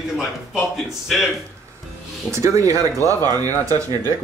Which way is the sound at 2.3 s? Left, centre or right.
Right.